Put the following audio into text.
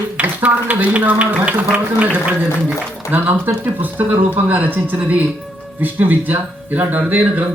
విస్తారంగా 1000 నామాల భాష్యం ప్రవచనంలో చెప్పడం జరిగింది. దాన్ని అంతటి పుస్తక రూపంగా రచించినది విష్ణు విద్య. ఇలాంటి అరుదైన గ్రంథం.